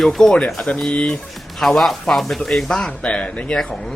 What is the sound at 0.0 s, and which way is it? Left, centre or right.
Speech, centre.